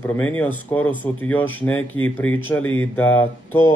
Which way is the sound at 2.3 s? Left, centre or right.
Left.